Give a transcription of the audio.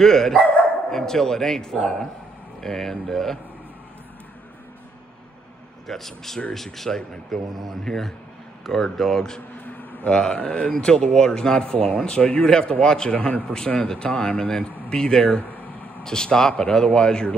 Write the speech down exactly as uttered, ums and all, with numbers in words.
Good until it ain't flowing. And uh, got some serious excitement going on here. Guard dogs. Uh, until the water's not flowing. So you would have to watch it a hundred percent of the time and then be there to stop it. Otherwise, you're